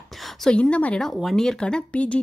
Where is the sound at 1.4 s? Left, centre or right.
Centre.